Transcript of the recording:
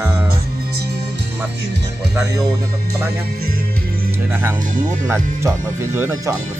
Mặt của radio nha các bác nhé. Đây là hàng đúng nút là chọn vào phía dưới, là chọn vào.